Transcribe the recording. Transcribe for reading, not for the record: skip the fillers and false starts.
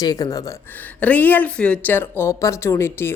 ക്കുന്നത്. Real future opportunity.